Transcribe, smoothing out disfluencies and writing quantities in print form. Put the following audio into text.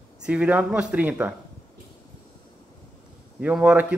Se virando nos 30. E eu moro aqui.